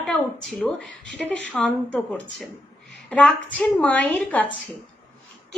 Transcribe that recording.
উঠছিল সেটাকে শান্ত করছেন, রাখছেন মায়ের কাছে।